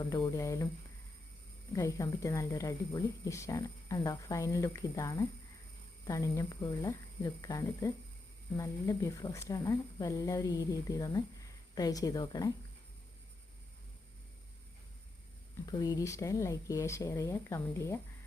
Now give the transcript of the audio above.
കൂടെ ആയാലും കഴിക്കാൻ പറ്റിയ നല്ലൊരു അടിപൊളി ഡിഷാണ്. കണ്ടോ, ഫൈനൽ ലുക്ക് ഇതാണ്. തണിഞ്ഞപ്പോഴുള്ള ലുക്കാണിത്. നല്ല ബീഫ് റോസ്റ്റാണ്. അപ്പോൾ എല്ലാവരും ഈ രീതിയിലൊന്ന് ട്രൈ ചെയ്ത് നോക്കണേ. അപ്പോൾ വീഡിയോ ഇഷ്ടമായാൽ ലൈക്ക് ചെയ്യുക, ഷെയർ ചെയ്യുക, കമൻറ്റ് ചെയ്യുക.